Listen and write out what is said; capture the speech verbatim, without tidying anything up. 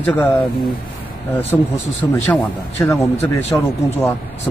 这个呃生活是充满向往的。现在我们这边消毒工作啊。什。